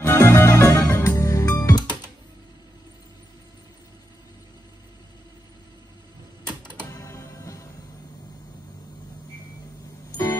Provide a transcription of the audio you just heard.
(no speech)